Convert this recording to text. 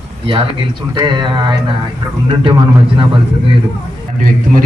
ఇవాళ గెలుచుంటే ఆయన ఇక్కడ ఉండుంటే మన మధ్యన పరిస్థితి వేరు. అలాంటి వ్యక్తి మరి.